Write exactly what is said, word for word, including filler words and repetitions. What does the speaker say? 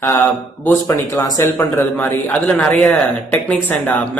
Boost பண்ணிக்கலாம், செல் பண்றது மாதிரி. அதுல நிறைய டெக்னிக்ஸ் அண்ட்.